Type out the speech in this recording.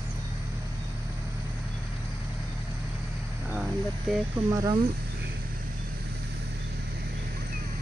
இந்த தேக்கு மரம்.